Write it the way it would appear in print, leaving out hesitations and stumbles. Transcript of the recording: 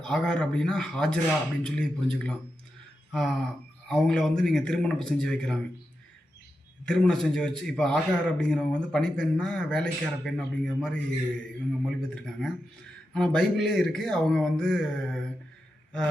ஆகார் அப்படின்னா ஹாஜரா அப்படின்னு சொல்லி புரிஞ்சுக்கலாம். அவங்கள வந்து நீங்கள் திருமணம் செஞ்சு வைக்கிறாங்க. திருமணம் செஞ்சு வச்சு இப்போ ஆகார் அப்படிங்கிறவங்க வந்து பணிப்பெண்ணா வேலைக்கார பெண் அப்படிங்கிற மாதிரி இவங்க மொழிபெயர்த்திருக்காங்க. ஆனால் பைபிளே இருக்குது, அவங்க வந்து.